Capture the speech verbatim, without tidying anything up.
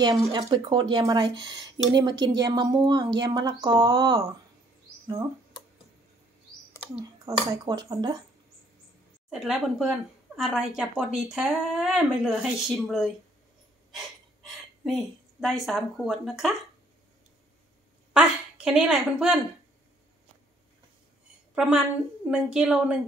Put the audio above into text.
แยมแอปเปิลโคดแยมอะไร อยู่นี่มากินแยมมะม่วง แยมมะละกอ เนาะ ขอใส่ขวดก่อนเด้อ เสร็จแล้วเพื่อนๆ อะไรจะพอดีแท้ไม่เหลือให้ชิมเลย นี่ได้สามขวดนะคะ ไป แค่นี้แหละเพื่อนๆ ประมาณหนึ่งกิโลหนึ่ง